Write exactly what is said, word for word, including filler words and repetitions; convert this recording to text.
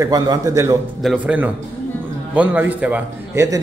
Cuando antes de, lo, de los frenos, vos no la viste, va. Ella tenía